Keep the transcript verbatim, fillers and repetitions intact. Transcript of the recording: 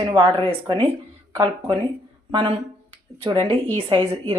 Water వేసుకొని కలుపుకొని మనం చూడండి ఈ సైజు.